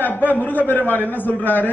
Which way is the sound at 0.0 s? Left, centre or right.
Left.